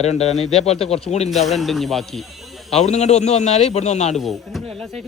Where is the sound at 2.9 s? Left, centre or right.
Left.